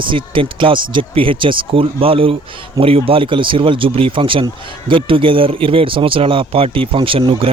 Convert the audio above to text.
10th class ZPHS school బాలురు మరియు బాలికలు silver jubilee function get together 27 సంవత్సరాల పార్టీ ఫంక్షన్ను.